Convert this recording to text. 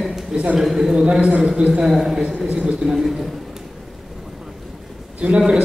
o dar esa respuesta a ese cuestionamiento. Si una persona